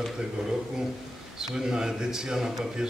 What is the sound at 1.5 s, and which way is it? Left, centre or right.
A man's voice, centre.